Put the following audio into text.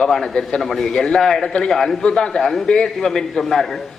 பகவானை தரிசனம் பண்ணி எல்லா இடத்துலையும் அன்பு தான், அன்பே சிவம் என்று சொன்னார்கள்.